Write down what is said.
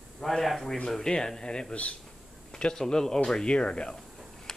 Right after we moved in, and it was just a little over a year ago.